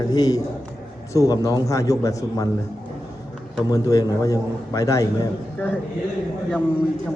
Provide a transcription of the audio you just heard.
ที่ สู้กับน้องห้ายกแบบสุดมันเลย ประเมินตัวเองหน่อยว่ายังไปได้อีกไหมครับ ก็ ยัง